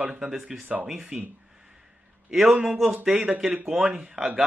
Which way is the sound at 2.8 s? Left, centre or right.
Centre.